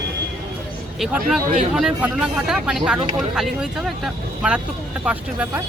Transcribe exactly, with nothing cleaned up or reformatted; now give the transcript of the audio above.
এই ঘটনা এই ধরনের ঘটনা ঘটা মানে কারো কোল খালি হয়ে যাওয়া একটা মারাত্মক একটা কষ্টের ব্যাপার।